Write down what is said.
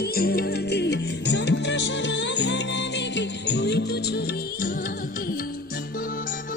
আঁকে, চন্দ্র সোনা ভাঙা মেঘে ওই তো ছবি আঁকে।